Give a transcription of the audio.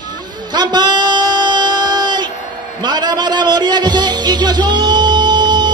乾杯。まだまだ盛り上げていきましょう。